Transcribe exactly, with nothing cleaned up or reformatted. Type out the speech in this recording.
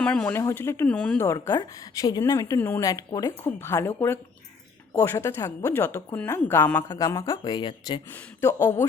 আমার মনে হয়েছিল একটু নুন দরকার, সেই জন্য আমি একটু নুন অ্যাড করে খুব ভালো করে কষাতে থাকবো যতক্ষণ না গা মাখা গা মাখা হয়ে যাচ্ছে। তো অবশ্যই।